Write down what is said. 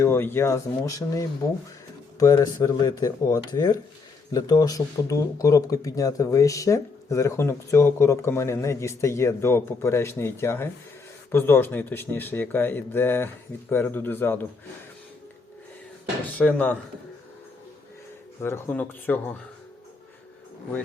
Я змушений був пересверлити отвір для того, щоб коробку підняти вище. За рахунок цього коробка в мене не дістає до поперечної тяги, поздовжньої точніше, яка йде від переду до заду. Машина за рахунок цього.